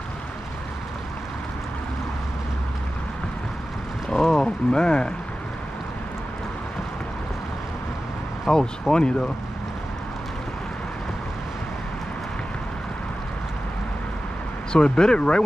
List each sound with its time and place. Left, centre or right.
4.1 s boat: centre
4.6 s speech: left
8.5 s speech: centre
14.7 s speech: centre